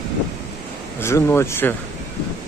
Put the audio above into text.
Жіноче.